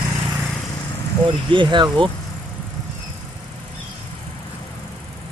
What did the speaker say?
और ये है वो।